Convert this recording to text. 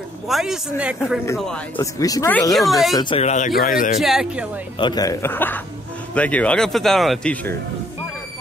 Why isn't that criminalized? We should keep a little distance so you're not like right there. Ejaculate. Okay. Thank you. I'm gonna put that on a t-shirt.